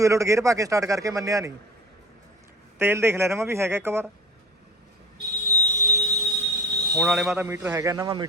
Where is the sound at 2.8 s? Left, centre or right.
Centre.